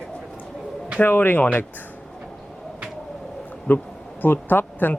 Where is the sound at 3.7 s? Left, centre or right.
Left.